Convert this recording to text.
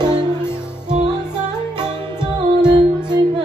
我在扬州能去。